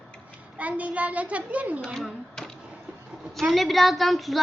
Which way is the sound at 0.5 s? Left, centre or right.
Centre.